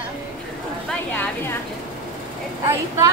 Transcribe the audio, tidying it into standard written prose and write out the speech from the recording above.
Vaya, mira. Ahí está.